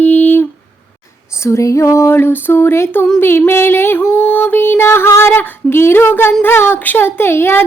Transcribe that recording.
ಸುರೆಯೋಳು ಸೂರೆ ತುಂಬಿ ಮೇಲೆ ಹೂವಿನ ಹಾರ, ಗಿರುಗಂಧ ಅಕ್ಷತೆಯ.